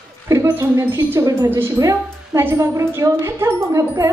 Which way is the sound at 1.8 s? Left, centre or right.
Right.